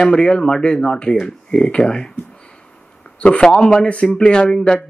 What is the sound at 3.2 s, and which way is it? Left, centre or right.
A man's voice, centre.